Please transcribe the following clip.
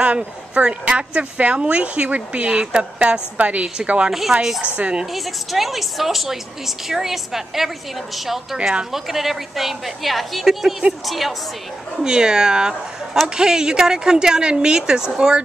For an active family, he would be the best buddy to go on hikes. And he's extremely social. He's curious about everything in the shelter. He's been looking at everything, but yeah, he needs some TLC. Yeah. Okay, you got to come down and meet this gorgeous.